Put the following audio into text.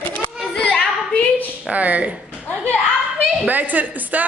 Is it apple peach? All right. I get apple peach. Back to stop.